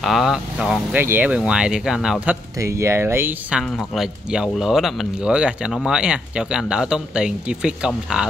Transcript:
Đó, còn cái vẻ bề ngoài thì các anh nào thích thì về lấy xăng hoặc là dầu lửa đó mình rửa ra cho nó mới ha, cho các anh đỡ tốn tiền chi phí công thợ.